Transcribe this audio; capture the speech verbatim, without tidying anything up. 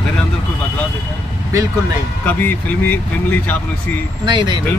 मेरे अंदर कोई बदलाव देखा है? बिल्कुल नहीं। कभी फिल्मी फिल्मी आपने सी? नहीं नहीं नहीं।